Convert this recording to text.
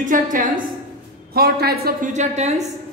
Future tense, four types of future tense.